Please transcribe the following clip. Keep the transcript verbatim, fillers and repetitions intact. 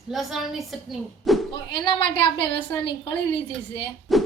લસણની ચટણી. તો એના માટે આપણે લસણની કળી લીધી છે.